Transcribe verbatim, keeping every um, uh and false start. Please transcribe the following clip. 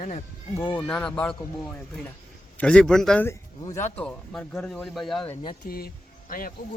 ને બહુ નાના બાળકો બહુ અહીંયા ભણ્યા. હજી ભણતા નથી? હું જાતો, મારા ઘર ઓલી બાજુ આવે, ત્યાંથી અહીંયા પૂગું.